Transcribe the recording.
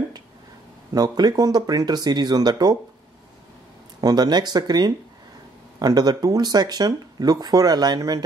Now click on the printer series on the top. On the next screen, under the tool section, look for alignment.